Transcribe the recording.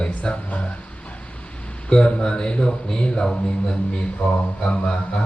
ยสร้างมา เกิดมาในโลกนี้เรามีเงินมีทองทำมาค้า